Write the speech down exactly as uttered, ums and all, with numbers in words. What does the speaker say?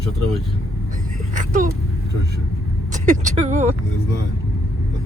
Що травить? Хто? Що ще? Чого? Не знаю.